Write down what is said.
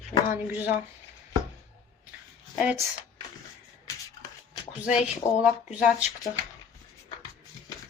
Yani güzel. Evet. Kuzey Oğlak güzel çıktı.